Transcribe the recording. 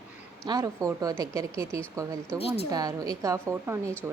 ఆరు ఫోటో దగ్గరికి తీసుకువెళ్తూ ఉంటారు. ఇక ఆ ఫోటోని.